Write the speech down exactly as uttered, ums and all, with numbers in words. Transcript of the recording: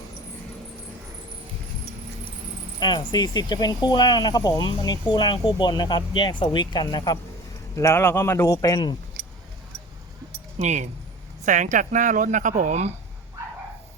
อ่าสี่สิบ จะเป็นคู่ล่างนะครับผม อันนี้คู่ล่างคู่บนนะครับ แยกสวิตช์กันนะครับ แล้วเราก็มาดูเป็น นี่ แสงจากหน้ารถนะครับผม